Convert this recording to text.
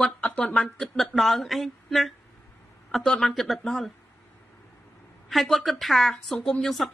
គាត់អត់ទាន់បានគិតដិតដល់ហ្នឹងឯងណាអត់ទាន់បានគិតដិតដល់ហើយគាត់គិតថាសង្គមយើងសត្វ។